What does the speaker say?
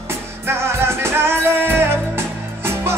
Nah, let me not left.